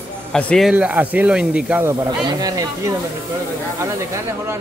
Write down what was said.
Así es lo indicado para comer. En Argentina me recuerdo que hablan de carne solo.